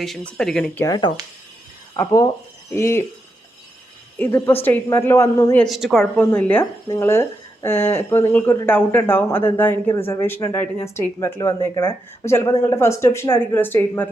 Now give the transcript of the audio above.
പരിഗണിക്കുക കേട്ടോ. അപ്പോൾ ഇതിപ്പോൾ സ്റ്റേറ്റ് മെറിറ്റിൽ വന്നു എന്ന് വിചാരിച്ചിട്ട് കുഴപ്പമൊന്നുമില്ല. നിങ്ങൾ ഇപ്പോൾ നിങ്ങൾക്കൊരു ഡൗട്ട് ഉണ്ടാവും, അതെന്താ എനിക്ക് റിസർവേഷൻ ഉണ്ടായിട്ട് ഞാൻ സ്റ്റേറ്റ് മെറിറ്റിൽ വന്നേക്കണേ. അപ്പോൾ ചിലപ്പോൾ നിങ്ങളുടെ ഫസ്റ്റ് ഓപ്ഷൻ ആയിരിക്കുമല്ലോ സ്റ്റേറ്റ് മെറിറ്റിൽ.